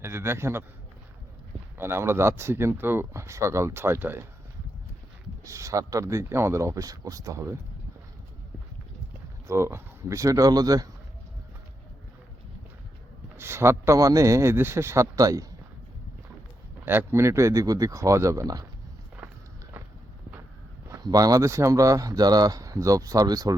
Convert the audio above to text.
এই যে দেখেন, মানে আমরা যাচ্ছি কিন্তু সকাল 6টায়, 7টার দিকে আমাদের অফিসে পৌঁছতে হবে। তো বিষয়টা হলো যে 7টা মানে এই দেশে 7টাই, এক মিনিটও এদিক ওদিক হওয়া যাবে না। বাংলাদেশে আমরা যারা জব সার্ভিস।